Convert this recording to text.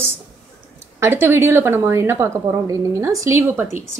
அடுத்த வீடியோவில் இப்போ நம்ம என்ன பார்க்க போகிறோம் அப்படின்னீங்கன்னா ஸ்லீவை பற்றி.